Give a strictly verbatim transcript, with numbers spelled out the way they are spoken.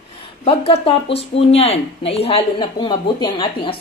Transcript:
Pagkatapos po niyan, naihalo na pong mabuti ang ating